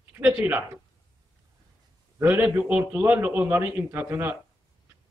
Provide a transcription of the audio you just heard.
Hikmet-i ilahi. Böyle bir ordularla onların imdatına.